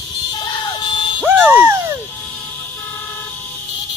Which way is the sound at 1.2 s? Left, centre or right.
Right.